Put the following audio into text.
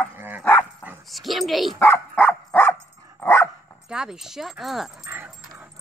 Skimdy! Dobby, shut up.